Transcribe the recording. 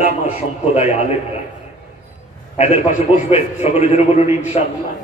সম্প্রদায় আলেমরা, এদের পাশে বসবেন সকলে জোরে বলুন ইনশাআল্লাহ।